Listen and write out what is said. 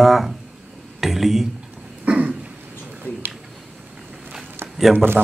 Deli. Yang pertama.